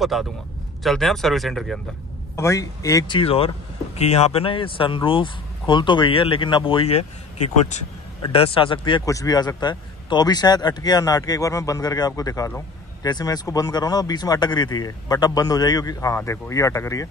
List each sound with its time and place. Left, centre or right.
0.0 s speech: centre